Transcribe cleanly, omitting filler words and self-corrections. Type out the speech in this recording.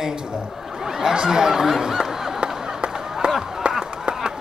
To that. Actually, I agree with it.